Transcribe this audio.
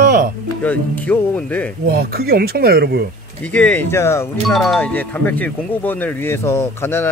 야, 귀여워 근데. 와, 크기 엄청나요 여러분. 이게 이제 우리나라 이제 단백질 공급원을 위해서 가난한.